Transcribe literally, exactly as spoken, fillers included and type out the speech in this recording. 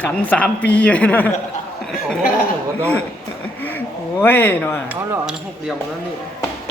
ขันสามปีเลยนะ โอ้โหก็ต้อง โอ้ยเนาะ เอาเหรออันหกเหลี่ยมแล้วนี่